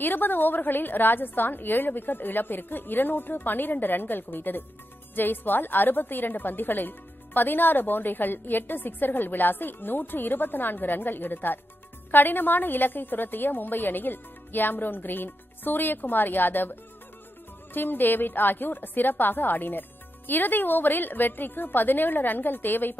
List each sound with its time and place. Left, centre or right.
0.0 s a woman's voice: left
17.7 s a woman's voice: left